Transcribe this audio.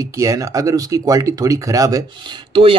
किया है ना, अगर उसकी क्वालिटी थोड़ी ख़राब है तो।